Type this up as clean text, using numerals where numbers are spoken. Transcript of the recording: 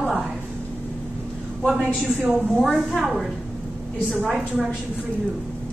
Alive. What makes you feel more empowered is the right direction for you.